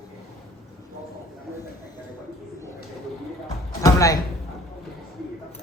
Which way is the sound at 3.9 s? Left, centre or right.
Centre.